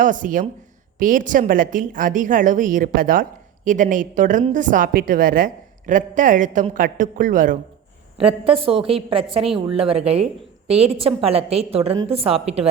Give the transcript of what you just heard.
Potassium பேரிச்சம்பழத்தில் அதிக அளவு இருப்பதால் இதனை தொடர்ந்து சாப்பிட்டு வர இரத்த அழுத்தம் கட்டுக்குள் வரும். இரத்த சோகை பிரச்சனை உள்ளவர்கள் பேரிச்சம்பழத்தை தொடர்ந்து சாப்பிட்டு.